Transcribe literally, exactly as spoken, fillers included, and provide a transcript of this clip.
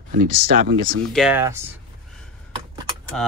I need to stop and get some gas.